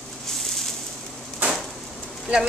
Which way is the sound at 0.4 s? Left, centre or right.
Centre.